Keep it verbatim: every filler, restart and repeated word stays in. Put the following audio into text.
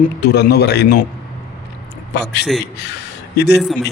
തുറന്നു പറയുന്നു. പക്ഷേ ഇതേ സമയം.